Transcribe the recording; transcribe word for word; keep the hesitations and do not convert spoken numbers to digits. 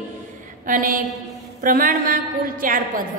અને પ્રમાણમાં કુલ ચાર પદ.